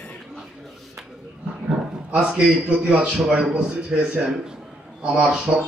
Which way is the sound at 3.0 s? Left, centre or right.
Centre.